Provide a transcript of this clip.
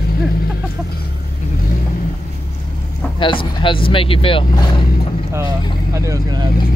How's this make you feel? I knew it was going to happen.